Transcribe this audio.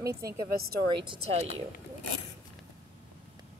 Me think of a story to tell you.